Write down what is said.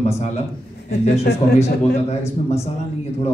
Masala. And यश उसको हमेशा बोलता था, यार इसमें मसाला नहीं है, थोड़ा।